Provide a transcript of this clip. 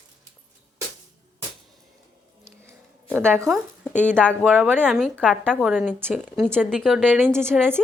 তো দেখো এই দাগ বরাবরই আমি কাটটা করে নিচ্ছি। নিচের দিকেও 1.5 ইঞ্চি ছেড়েছি।